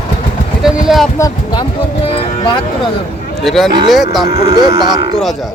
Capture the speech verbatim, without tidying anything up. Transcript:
এটা নিলে আপনার দাম পড়বে বাহাত্তর হাজার। এটা নিলে দাম পড়বে বাহাত্তর হাজার।